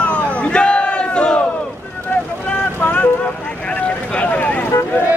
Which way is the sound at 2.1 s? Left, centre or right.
Centre.